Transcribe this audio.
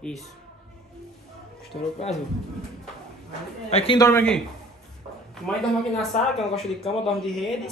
Isso. Estourou pro azul. Aí quem dorme aqui? Mãe dorme aqui na sala, que eu não gosto de cama, dorme de rede.